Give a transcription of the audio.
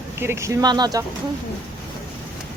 길에 길만 하자.